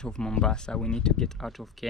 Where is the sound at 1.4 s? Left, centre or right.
Centre.